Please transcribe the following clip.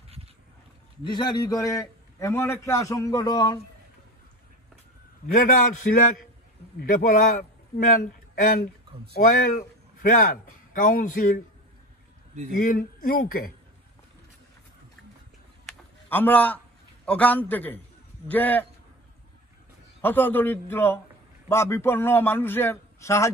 দিশারি ধরে এমন একটা সংগঠন, Greater Sylhet Development and Welfare Council in UK। আমরা ওখান থেকে যে হতদরিদ্র বা বিপন্ন মানুষের সাহায্য।